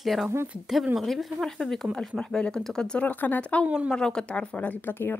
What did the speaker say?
اللي راهم في الذهب المغربي. فمرحبا بكم الف مرحبا الا كنتو كتزوروا القناة أول مرة وكتعرفوا على هاد ال plaqué.